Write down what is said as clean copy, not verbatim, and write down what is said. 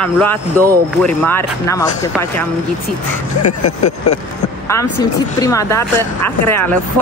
Am luat două guri mari, n-am avut ce face, am înghițit. Am simțit prima dată acreală.